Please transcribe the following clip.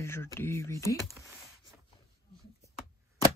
Here's your DVD.